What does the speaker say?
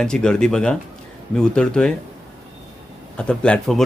गर्दी बघा. मी उतरतोय आता प्लॅटफॉर्मवर.